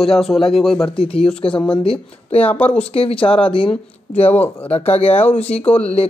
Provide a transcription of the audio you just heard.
2016 की कोई भर्ती थी उसके संबंधी, तो यहाँ पर उसके विचाराधीन जो है वो रखा गया है और उसी को।